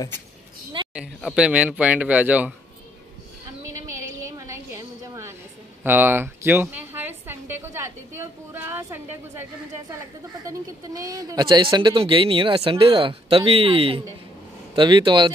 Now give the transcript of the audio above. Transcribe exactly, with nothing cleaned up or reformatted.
अपने main point पे आ जाओ। अम्मी ने मेरे लिए ही मना किया है मुझे वहाँ आने से। हाँ क्यों? मैं हर संडे को जाती थी और पूरा संडे गुजर के मुझे ऐसा लगता था पता नहीं कितने दिन। अच्छा इस संडे तुम गई नहीं हो ना? संडे था तभी तभी तुम्हारा।